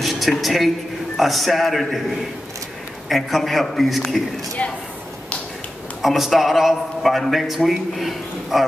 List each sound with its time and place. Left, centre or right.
0.0 s a woman's voice: centre
3.1 s a man's voice: centre
4.6 s speech: left
6.0 s a man's voice: centre